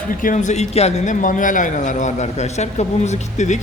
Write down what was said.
Dükkanımıza ilk geldiğinde manuel aynalar vardı arkadaşlar. Kapımızı kilitledik.